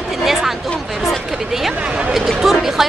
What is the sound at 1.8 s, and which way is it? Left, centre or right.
Speech, right.